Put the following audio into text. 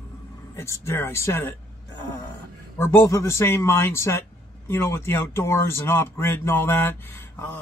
It's there, I said it. We're both of the same mindset, you know, with the outdoors and off-grid and all that.